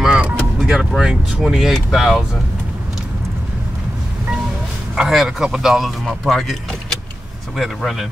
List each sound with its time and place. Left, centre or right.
0.0 s vehicle: centre
0.6 s speech: centre
4.9 s speech: centre